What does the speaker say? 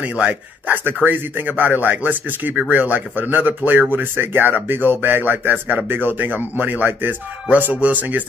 Like, that's the crazy thing about it. Like, let's just keep it real. Like, if another player would have said, got a big old bag like that's got a big old thing of money like this, Russell Wilson gets